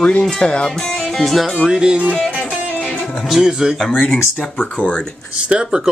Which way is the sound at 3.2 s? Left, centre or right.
Centre.